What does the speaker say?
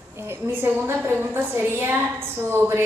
Mi segunda pregunta sería sobre